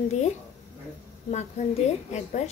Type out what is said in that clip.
মাখন দিয়ে একবার।